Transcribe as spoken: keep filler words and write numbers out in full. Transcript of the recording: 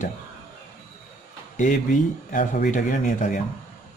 A B alpha beta කියන නියත අගයන්.